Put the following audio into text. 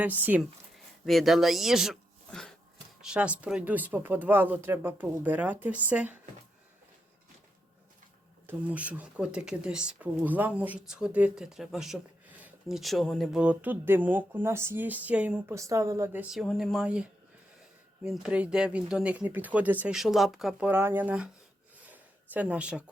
Всім видала їжу. Щас пройдусь по подвалу, треба поубирати все. Тому що котики десь по углам можуть сходити. Треба, щоб нічого не було. Тут димок у нас є, я йому поставила, десь його немає. Він прийде, він до них не підходить, цей, що лапка поранена. Це наша.